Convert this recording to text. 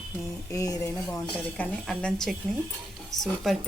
ఏదైనా బాగుంటుంది, కానీ అల్లం చట్నీ సూపర్.